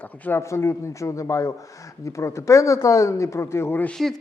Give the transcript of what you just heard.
Хоча абсолютно нічого не маю ні проти Пеннета, ні проти його решітки.